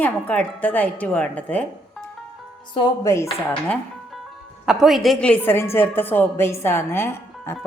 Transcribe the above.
നമുക്ക് അടുത്തതായിട്ട് വേണ്ടത് സോപ്പ് ബേസാണ്. അപ്പോൾ ഇത് ഗ്ലിസറിൻ ചേർത്ത സോപ്പ് ബേസാണ്. അപ്പോൾ